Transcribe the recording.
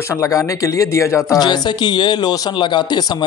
लगाने के लिए दिया जाता है। जैसे कि ये लोशन लगाते समय।